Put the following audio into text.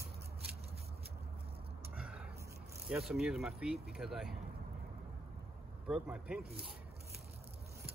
Yes, I'm using my feet because I broke my pinky.